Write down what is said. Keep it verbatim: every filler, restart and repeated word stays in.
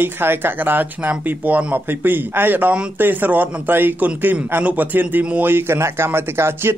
ខែកក្កដាឆ្នាំពីរពាន់ម្ភៃពីរ។ ឯកឧត្តមទេសរដ្ឋមន្ត្រីគុណគឹម អនុប្រធានទីមួយគណៈកម្មាធិការជាតិ